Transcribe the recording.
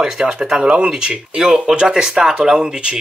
Stiamo aspettando la 11. Io ho già testato la 11.